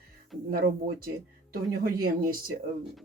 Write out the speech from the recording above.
На роботі, то в нього ємність.